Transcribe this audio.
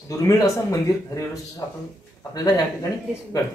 दुर्मिळ असं मंदिर हरिहरेश्वर आपल्याला या ठिकाणी कळते.